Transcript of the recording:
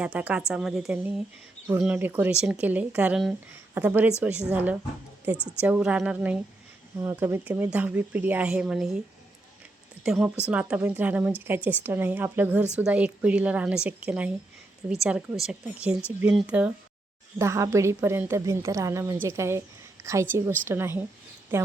आता काचामध्ये त्यांनी पूर्ण डेकोरेशन केले, कारण आता बरेच वर्ष झालं त्याची चव राहणार नाही. कमीत कमी 10वी पिढी आहे म्हणे ही. तर तेव्हापासून आतापर्यंत राहणं म्हणजे काय चेष्टा नाही. आपलं घरसुद्धा एक पिढीला राहणं शक्य नाही. तर विचार करू शकता की ह्यांची भिंत 10 पिढीपर्यंत भिंत राहणं म्हणजे काय खायची गोष्ट नाही. त्या.